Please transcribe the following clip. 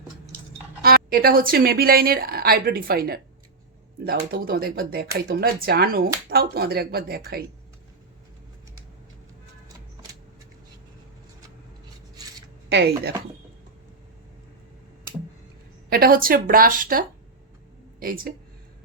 আর এটা হচ্ছে মেবেলিনের আইব্রো ডিফাইনার। দাও তবু তোমাদের একবার দেখাই, তোমরা জানো তাও তোমাদের একবার দেখাই। এই দেখো, এটা হচ্ছে ব্রাশটা, এই যে।